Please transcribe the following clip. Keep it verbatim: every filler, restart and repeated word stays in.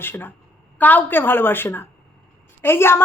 না, কাউকে ভালোবাসে না। এই যে আমার।